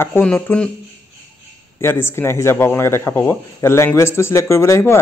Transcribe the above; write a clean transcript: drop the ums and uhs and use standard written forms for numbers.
আকৌ নতুন ইয়াত স্ক্ৰীণ আহি যাব, আপোনালোকে দেখা পাব। ইয়াত লেংগুৱেজটো চিলেক্ট কৰিবলৈ আহিব।